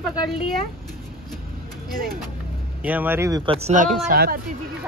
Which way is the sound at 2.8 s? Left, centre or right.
Centre.